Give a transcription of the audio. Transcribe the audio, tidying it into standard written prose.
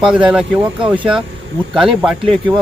जायना किंवा अशा उदकांनी बाटल्यो किंवा.